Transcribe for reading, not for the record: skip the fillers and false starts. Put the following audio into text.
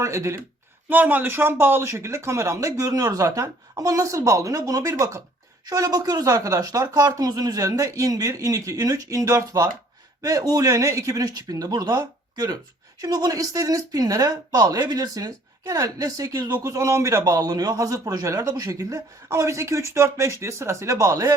Edelim. Normalde şu an bağlı şekilde kameramda görünüyor zaten. Ama nasıl bağlanıyor, buna bir bakalım. Şöyle bakıyoruz arkadaşlar. Kartımızın üzerinde in 1, in 2, in 3, in 4 var. Ve ULN 2003 çipinde burada görüyoruz. Şimdi bunu istediğiniz pinlere bağlayabilirsiniz. Genellikle 8, 9, 10, 11'e bağlanıyor. Hazır projelerde bu şekilde. Ama biz 2, 3, 4, 5 diye sırasıyla bağlayabiliriz.